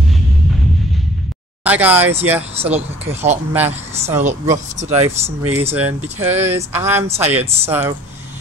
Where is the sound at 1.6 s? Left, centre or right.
Centre.